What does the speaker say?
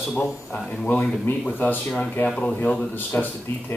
And willing to meet with us here on Capitol Hill to discuss the details.